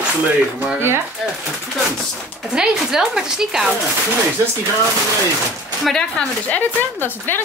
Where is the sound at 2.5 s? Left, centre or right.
Centre.